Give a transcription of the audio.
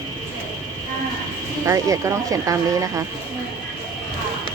รายละเอียดก็ต้องเขียนตามนี้นะคะ